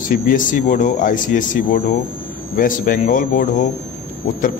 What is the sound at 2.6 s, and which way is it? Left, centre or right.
Speech, left.